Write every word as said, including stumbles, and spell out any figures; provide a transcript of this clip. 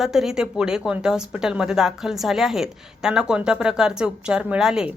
तरी ते पुढे कोणत्या हॉस्पिटलमध्ये दाखल झाले आहेत, त्यांना कोणत्या प्रकारचे उपचार मिळाले.